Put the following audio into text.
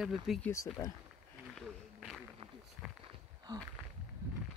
Bebyggelse där.